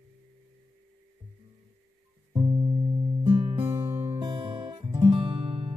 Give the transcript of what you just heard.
(no speech)